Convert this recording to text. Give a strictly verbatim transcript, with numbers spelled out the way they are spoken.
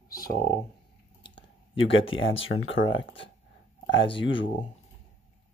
So you get the answer incorrect, as usual.